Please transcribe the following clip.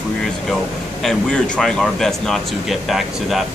4 years ago, and we are trying our best not to get back to that.